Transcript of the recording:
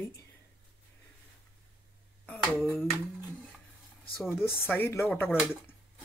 So இது சைடில் ஒட்டக்கூடாது.